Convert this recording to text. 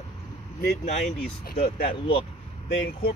mid-90s, that look. They incorporated.